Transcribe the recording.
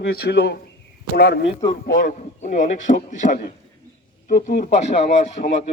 ছিল, ওনার মৃত্যুর পর উনি অনেক শক্তিশালী। চতুর্পাশে আমার সমাজের।